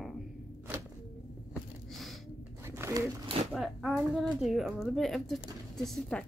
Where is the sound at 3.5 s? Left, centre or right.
Centre.